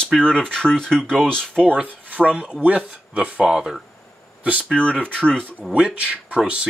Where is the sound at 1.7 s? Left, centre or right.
Right; by 3.8 s centre.